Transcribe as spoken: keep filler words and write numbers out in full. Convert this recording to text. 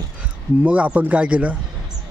मग आपण काय केलं?